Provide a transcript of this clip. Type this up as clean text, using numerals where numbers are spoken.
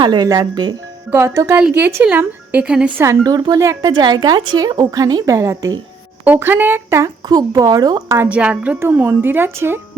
ভালোই লাগবে। গতকাল গিয়েছিলাম এখানে সান্ডুর বলে একটা জায়গা আছে, ওখানেই বেড়াতে। ওখানে একটা খুব বড় আর জাগ্রত মন্দির আছে।